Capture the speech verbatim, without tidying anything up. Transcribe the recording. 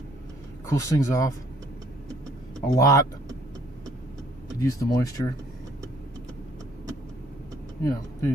Cools things off a lot. Could use the moisture. You know,